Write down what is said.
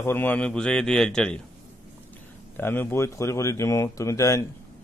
করমু আমি বুঝাই দিই এটারই। আমি বইত করে করে দিমু, তুমি তাই।